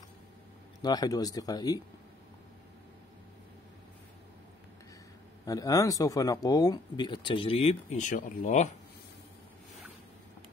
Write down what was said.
لاحظوا أصدقائي، الآن سوف نقوم بالتجريب إن شاء الله.